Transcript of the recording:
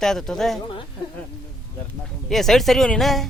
ಆದತ್ತದ. ಏ, ಸೈಡ್ ಸರಿಯೋ ನೀನು.